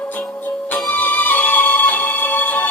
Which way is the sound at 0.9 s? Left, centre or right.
Left.